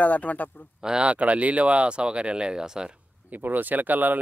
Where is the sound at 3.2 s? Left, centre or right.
Right.